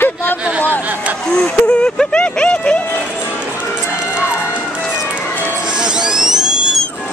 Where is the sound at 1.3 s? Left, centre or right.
Centre.